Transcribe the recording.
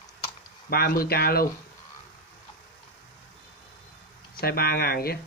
30k luôn. Size 3.000 chứ.